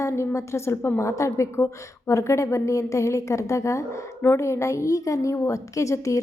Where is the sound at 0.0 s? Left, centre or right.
Left.